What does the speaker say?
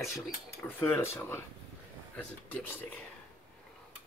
Actually refer to someone as a dipstick.